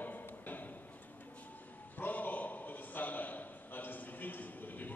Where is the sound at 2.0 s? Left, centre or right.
Left.